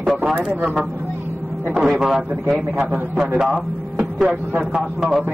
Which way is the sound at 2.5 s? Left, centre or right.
Right.